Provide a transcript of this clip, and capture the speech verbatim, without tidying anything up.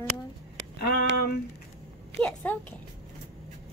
Um. Yes, okay.